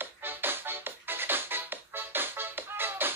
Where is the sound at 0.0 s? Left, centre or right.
Right.